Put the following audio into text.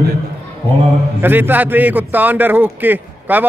Ja sitten lähdet liikuttaa underhookki. Kaiva.